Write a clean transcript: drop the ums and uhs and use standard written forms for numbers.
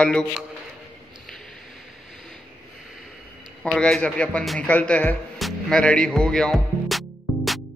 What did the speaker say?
Look. और guys अभी अपन निकलते हैं, मैं रेडी हो गया हूँ।